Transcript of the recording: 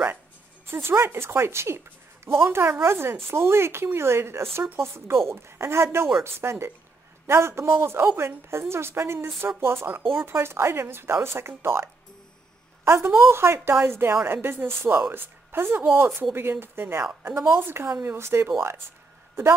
Rent. Since rent is quite cheap, longtime residents slowly accumulated a surplus of gold and had nowhere to spend it. Now that the mall is open, peasants are spending this surplus on overpriced items without a second thought. As the mall hype dies down and business slows, peasant wallets will begin to thin out, and the mall's economy will stabilize. The